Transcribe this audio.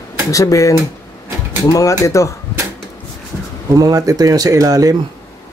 Ibig sabihin, umangat ito. Umangat ito yung sa ilalim.